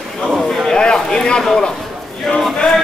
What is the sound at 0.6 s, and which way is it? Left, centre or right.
Speech, centre.